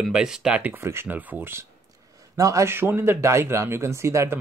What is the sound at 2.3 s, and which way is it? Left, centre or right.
Speech, right.